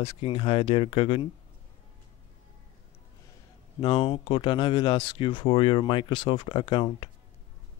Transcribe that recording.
Asking hi there Gagan. Now Cortana will ask you for your Microsoft account.